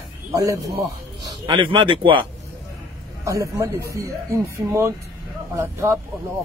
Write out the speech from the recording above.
Enlèvement. Enlèvement de quoi? Enlèvement des filles. Une fille monte, on l'attrape, on